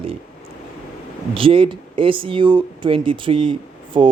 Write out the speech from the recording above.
ZSU-23-4।